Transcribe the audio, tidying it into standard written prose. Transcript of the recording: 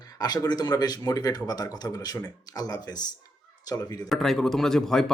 আশা করি তোমরা বেশ মোটিভেট হবা তার কথাগুলো শুনে। আল্লাহ হাফেজ। চলো ভিডিও ট্রাই করবো। তোমরা যে ভয়।